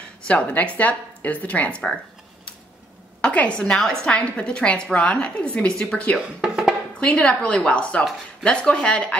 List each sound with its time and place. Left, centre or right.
0.3 s speech: centre
3.2 s a woman's voice: centre
6.4 s music: centre
7.0 s a woman's voice: centre